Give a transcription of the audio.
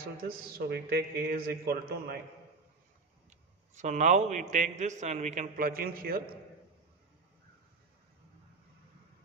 This, so we take a is equal to 9. So now we take this and we can plug in here.